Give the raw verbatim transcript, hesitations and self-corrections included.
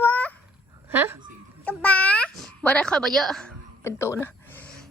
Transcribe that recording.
ฮะ บ้า บ่ได้ค่อยบ่เยอะ เป็นตุนะ